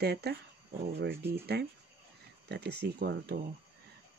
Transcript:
Theta over d time, that is equal to